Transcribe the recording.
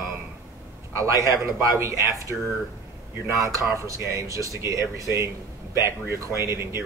I like having the bye week after your non-conference games just to get everything back reacquainted and get